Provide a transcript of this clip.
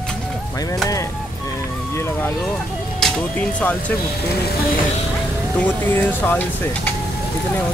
भाई मैंने ये लगा लो 2-3 साल से भुट्टे नहीं खाए हैं, 2-3 साल से। इतने।